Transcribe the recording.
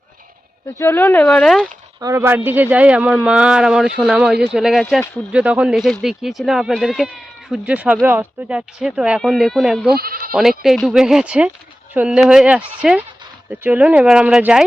তো চলুন এবারে আমরা বাড়ির দিকে যাই। আমার মা আর আমার সোনামা ওই যে চলে গেছে। আর সূর্য তখন দেখিয়েছিলাম আপনাদেরকে, সূর্য সবে অস্ত যাচ্ছে। তো এখন দেখুন একদম অনেকটাই ডুবে গেছে, সন্ধে হয়ে আসছে। তো চলুন এবার আমরা যাই।